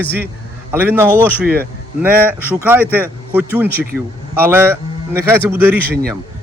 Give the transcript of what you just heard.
Але він наголошує: не шукайте хотюнчиків, але нехай це буде рішенням.